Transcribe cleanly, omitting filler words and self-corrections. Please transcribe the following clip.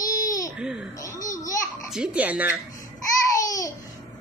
几点呢？